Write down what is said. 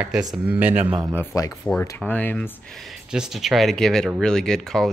This a minimum of like 4 times just to try to give it a really good